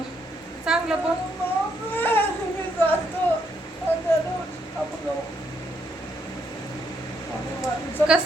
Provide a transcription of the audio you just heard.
चांगलं बोल. मी जातो. कस?